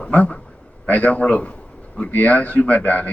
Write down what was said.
နော်။ဒါကြောင့်မလို့ခုတရားရှုမှတ်တာလေ။